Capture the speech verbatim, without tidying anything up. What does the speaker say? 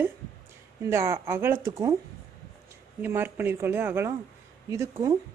இந்த அகலத்துக்கும் இங்கே மார்க் பண்ணியிருக்கோம் இல்லையா அகலம், இதுக்கும்.